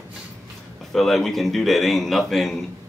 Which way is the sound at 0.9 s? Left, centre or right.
Centre.